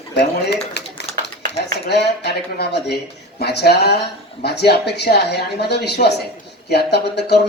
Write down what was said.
त्यामुळे ह्या सगळ्या कार्यक्रमामध्ये माझी अपेक्षा आहे आणि माझा विश्वास आहे की आतापर्यंत करून.